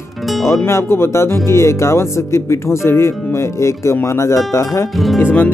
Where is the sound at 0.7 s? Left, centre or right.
Left.